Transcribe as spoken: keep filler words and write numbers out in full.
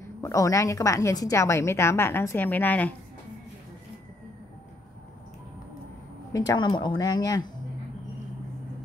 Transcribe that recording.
Một ổ nang nha các bạn. Hiền xin chào bảy mươi tám bạn đang xem cái này này. Bên trong là một ổ nang nha.